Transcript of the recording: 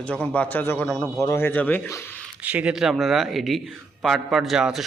যখন বাচ্চা যখন আপনার বড় হয়ে যাবে সেক্ষেত্রে আপনারা এটি পার্ট পার্ট যা আছে।